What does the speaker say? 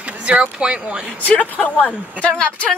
0.1. 0.1. Turn up, turn.